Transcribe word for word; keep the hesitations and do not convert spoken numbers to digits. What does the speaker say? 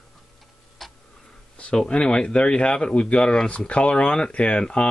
So anyway, there you have it. We've got it on some color on it, and